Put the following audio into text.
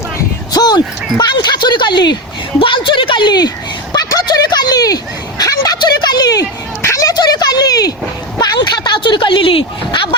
শুন, পাংখা চুরি করলি, বল চুরি করলি, পাথর চুরি করলি, হান্ডা চুরি করলি, খালি চুরি করলি, পাংখা তাও চুরি করলি। আবার।